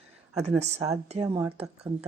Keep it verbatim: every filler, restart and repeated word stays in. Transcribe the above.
ಅದನ್ನು ಸಾಧ್ಯ ಮಾಡ್ತಕ್ಕಂಥ.